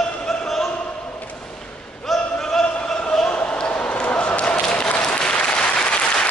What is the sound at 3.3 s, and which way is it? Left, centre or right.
Basketball bounce, left.